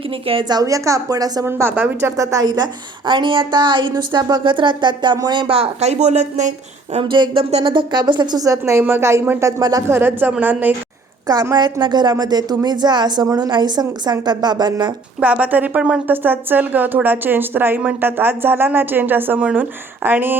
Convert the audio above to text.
Picnic आहे, जाऊया का आपण, असं म्हणून बाबा विचारतात आईला. आणि आता आई नुसत्या बघत राहतात, त्यामुळे काही बोलत नाहीत, म्हणजे एकदम त्यांना धक्का बसला सुचत नाही. मग आई म्हणतात मला खरंच जमणार नाही, कामं आहेत ना घरामध्ये, तुम्ही जा, असं म्हणून आई सांगतात बाबांना. बाबा तरी पण म्हणत असतात चल गं थोडा चेंज, तर आई म्हणतात आज झाला ना चेंज, असं म्हणून. आणि.